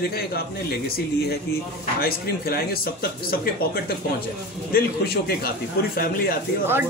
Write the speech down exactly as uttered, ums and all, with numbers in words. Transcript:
देखा, एक आपने लेगेसी ली है कि आइसक्रीम खिलाएंगे, सब तक, सबके पॉकेट तक पहुंचे, दिल खुश होके खाती, पूरी फैमिली आती है। और।